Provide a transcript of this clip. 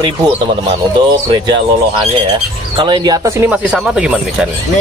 Ribu teman-teman untuk gereja lolohannya ya. Kalau yang di atas ini masih sama atau gimana nih Chan? Ini